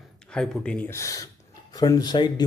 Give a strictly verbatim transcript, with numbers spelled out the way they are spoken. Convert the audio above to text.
hypotenuse. Front side.